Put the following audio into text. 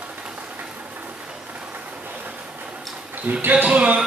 Le 80.